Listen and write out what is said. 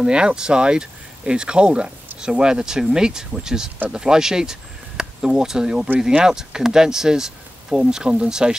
On the outside is colder, so where the two meet, which is at the flysheet, the water that you're breathing out condenses, forms condensation.